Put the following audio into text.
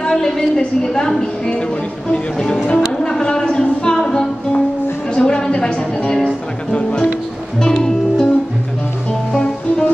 Lamentablemente sigue tan vigente. Algunas palabras en lunfardo, pero seguramente vais a entender esto.